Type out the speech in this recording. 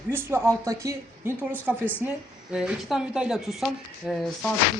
Üst ve alttaki Hint horoz kafesini iki tane vidayla tutsan.